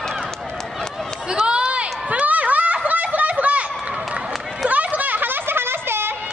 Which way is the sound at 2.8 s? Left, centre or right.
Right.